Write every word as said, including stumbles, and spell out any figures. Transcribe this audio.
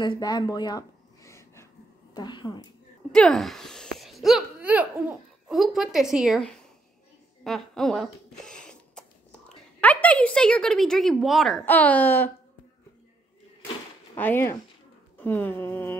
This bad boy up. Who put this here? Uh, oh well. I thought you said you're gonna be drinking water. Uh, I am. Hmm.